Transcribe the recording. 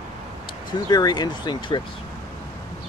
Two very interesting trips.